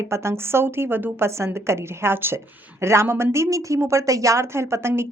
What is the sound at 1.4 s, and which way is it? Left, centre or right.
A woman's voice, right.